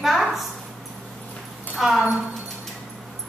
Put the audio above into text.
Box.